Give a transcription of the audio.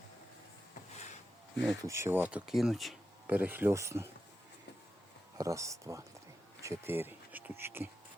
Ну, тут ще вату кинуть, перехльосну. Раз, два, три, чотири штучки.